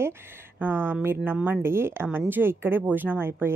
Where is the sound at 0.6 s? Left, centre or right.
Right.